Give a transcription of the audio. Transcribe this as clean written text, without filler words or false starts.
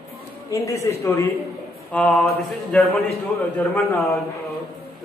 In this story, this is German.